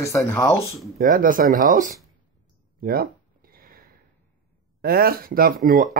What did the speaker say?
Ist ein Haus. Ja, das ist ein Haus. Ja. Er darf nur